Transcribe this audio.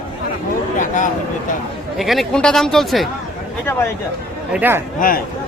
এখানে কোনটা দাম চলছে? এটা ভাই, এটা। এটা? হ্যাঁ।